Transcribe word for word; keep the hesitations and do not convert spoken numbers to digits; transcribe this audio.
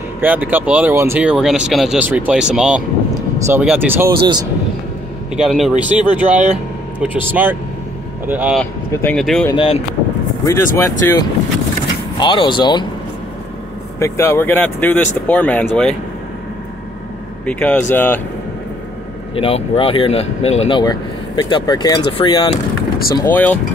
Grabbed a couple other ones here. We're gonna, just gonna just replace them all. So we got these hoses. He got a new receiver dryer, which was smart. Uh, good thing to do. And then we just went to AutoZone. Picked up, we're gonna have to do this the poor man's way because, uh, you know, we're out here in the middle of nowhere. Picked up our cans of Freon, some oil.